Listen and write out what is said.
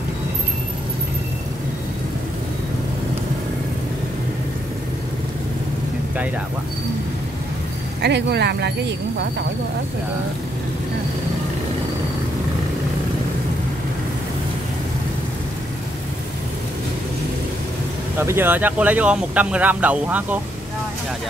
Nhìn cay đã quá. Ở đây cô làm là cái gì cũng bỏ tỏi bỏ ớt rồi. Dạ. Rồi bây giờ chắc cô lấy cho con 100 g đậu hả cô? Rồi. Dạ dạ.